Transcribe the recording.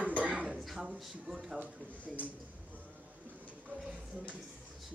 How she got out of jail. I think she